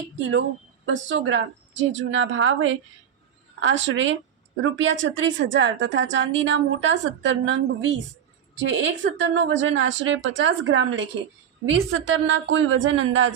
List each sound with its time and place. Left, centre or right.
0.9 s a woman's voice: right